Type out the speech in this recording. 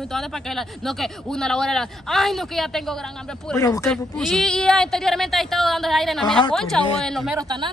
Para que no, que una la hora ay, no, que ya tengo gran hambre pura. Voy a buscar pupusa. Y anteriormente ha estado dando aire en la mera concha o en los meros tanates.